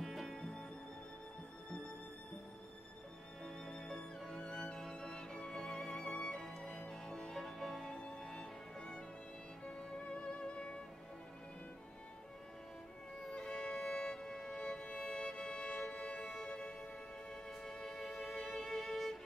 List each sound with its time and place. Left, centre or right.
0.0 s music: centre
3.4 s music: centre
6.0 s music: left
7.9 s music: left
10.4 s music: centre
13.3 s music: left
17.7 s music: centre